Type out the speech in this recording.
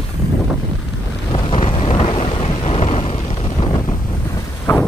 (no speech)